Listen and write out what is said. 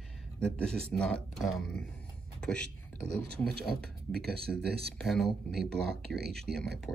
that this is not pushed a little too much up, because this panel may block your HDMI port.